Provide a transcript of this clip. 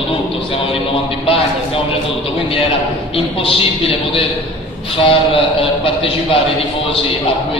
Tutto, stiamo rinnovando i bagni, stiamo facendo tutto, quindi era impossibile poter far partecipare i tifosi a